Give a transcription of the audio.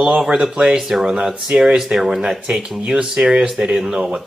Over the place. They were not serious. They were not taking you serious. They didn't know what